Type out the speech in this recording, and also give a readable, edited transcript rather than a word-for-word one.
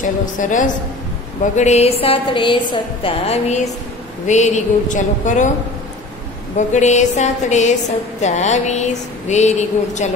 ચલો સરસ. બગડે સાતડે 27. Very good. ચાલો કરો. બગડે સાતડે 27. Very good. ચાલો.